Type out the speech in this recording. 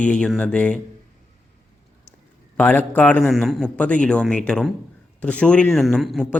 ചെയ്യുന്നത്. പാലക്കാട് നിന്നും 30 കിലോമീറ്ററും തൃശ്ശൂരിൽ നിന്നും 30.